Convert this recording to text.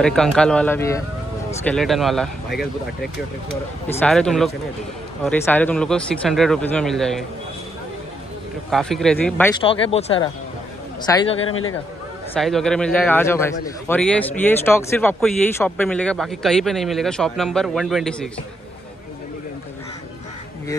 और एक कंकाल वाला भी है, स्केलेटन वाला। भाई बहुत अट्रैक्टिव अट्रैक्टिव और ये सारे तुम लोग को 600 रुपीज़ में मिल जाएंगे। तो काफ़ी क्रेजी भाई, स्टॉक है बहुत सारा। साइज़ वगैरह मिलेगा, साइज़ वगैरह मिल जाएगा, आ जाओ भाई। और ये स्टॉक सिर्फ आपको यही शॉप पे मिलेगा, बाकी कहीं पे नहीं मिलेगा। Shop number 126। ये।